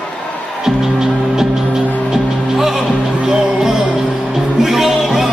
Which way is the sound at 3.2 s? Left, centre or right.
Centre.